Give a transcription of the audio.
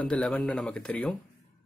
வந்து 11 நமக்கு தெரியும்.